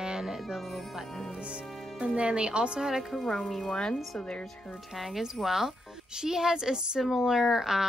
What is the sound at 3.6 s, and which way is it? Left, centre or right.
Speech, left.